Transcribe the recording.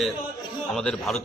আমাদের ভারত।